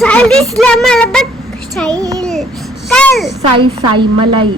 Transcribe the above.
दिसलं मला बघ साहिल. साई साई मलाई.